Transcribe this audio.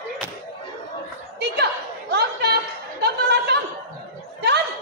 Tiga langkah ke belakang. Jalan.